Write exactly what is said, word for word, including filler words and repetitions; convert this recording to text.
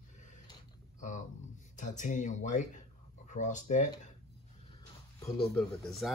Um, titanium white across that. Put a little bit of a design.